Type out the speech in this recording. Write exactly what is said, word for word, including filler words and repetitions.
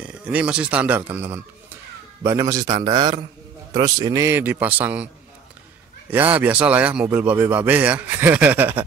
Ini masih standar teman-teman. Bannya masih standar. Terus ini dipasang ya biasa lah ya, mobil babe-babe ya.